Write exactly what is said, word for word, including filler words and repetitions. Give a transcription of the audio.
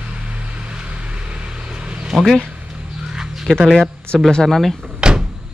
Oke, kita lihat sebelah sana nih.